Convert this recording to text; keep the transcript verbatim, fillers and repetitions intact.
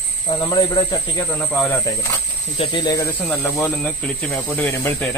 നമ്മുടെ ഇവിടെ ചട്ടിക്കകത്താണ് പാവലാട്ടേക്കുന്നത്. ഈ ചട്ടിയിൽ ഏകദേശം നല്ലപോലെ ഒന്ന് കിളിച്ച് മേപ്പോട്ട് വരുമ്പോഴത്തേന്.